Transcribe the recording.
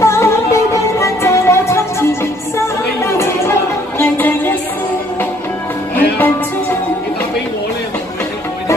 悲觀在我窗前，心裏自空，愛在一絲，你打俾我咧，我會。